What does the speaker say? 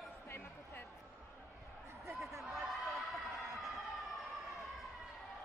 Šta ima kod tebe? Baš to.